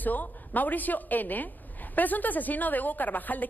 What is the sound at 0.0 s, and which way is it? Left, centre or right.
A woman's voice, left.